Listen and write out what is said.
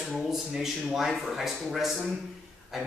Rules nationwide for high school wrestling. I